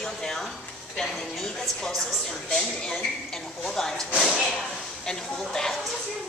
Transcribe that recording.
Heel down, bend the knee that's closest and bend in and hold on to it and hold that.